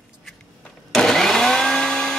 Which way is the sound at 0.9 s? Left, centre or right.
Centre.